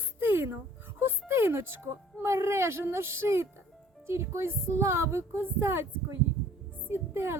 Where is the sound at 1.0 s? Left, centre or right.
Right.